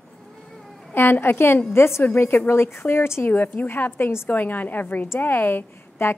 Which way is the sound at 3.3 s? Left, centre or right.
Left.